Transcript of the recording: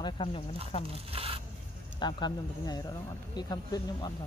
ខំខ្ញុំនេះខំតាមខំខ្ញុំទៅញ៉ៃរកអត់គេខំព្រាតខ្ញុំអត់។